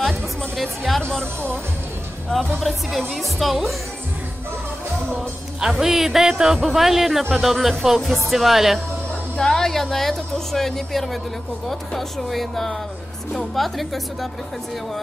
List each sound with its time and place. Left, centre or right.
0.0 s music: centre
1.2 s speech: right
2.3 s speech: centre
5.7 s speech: centre
9.4 s speech: centre